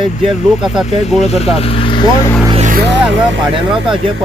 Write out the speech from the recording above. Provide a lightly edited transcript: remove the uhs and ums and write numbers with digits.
जे लोक आसा ते गोळ करतात, पण जे हांगा भाड्यान रावता जे.